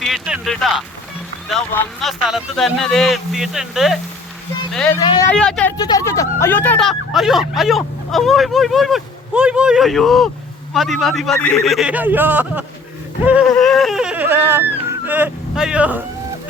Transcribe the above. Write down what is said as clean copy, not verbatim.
എത്തിയിട്ടുണ്ട് കേട്ടാ. ഇതാ വന്ന സ്ഥലത്ത് തന്നെ ദേ എത്തിയിട്ടുണ്ട്. ദേ, ദേ, അയ്യോ ചരിച്ചു ചരിച്ചു ചരിച്ചു. അയ്യോ ചേട്ടാ, അയ്യോ അയ്യോ, പോയി പോയി പോയി പോയി പോയി പോയി, അയ്യോ മതി മതി മതി, അയ്യോ അയ്യോ.